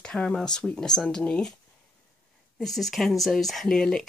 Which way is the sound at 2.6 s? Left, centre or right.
Centre.